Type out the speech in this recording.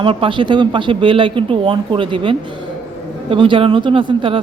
আমার পাশে থাকবেন, পাশে বেল আইকনটি অন করে দিবেন এবং যারা নতুন আছেন তারা।